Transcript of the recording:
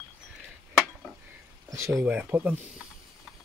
I'll show you where I put them.